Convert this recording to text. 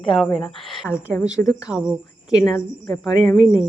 হবে না, কালকে আমি শুধু খাবো, কেনার ব্যাপারে আমি নেই।